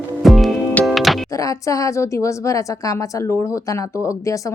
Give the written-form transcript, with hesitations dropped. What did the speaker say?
तर आजचा हा जो दिवसभराचा कामाचा लोड होता ना, तो अगदी असं.